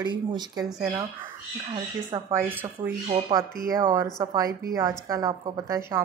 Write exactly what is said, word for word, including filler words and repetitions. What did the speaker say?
बड़ी मुश्किल से ना घर की सफाई सफुई हो पाती है और सफाई भी आजकल आपको पता है शाम।